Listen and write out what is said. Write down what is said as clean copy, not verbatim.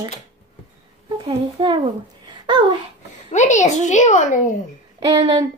Okay, that will. Oh, We need a shoe on him. And then.